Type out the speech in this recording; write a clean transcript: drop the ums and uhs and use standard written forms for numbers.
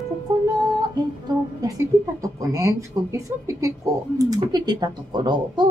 ここの、痩せてたとこね、こうゲソって結構こけてたところを。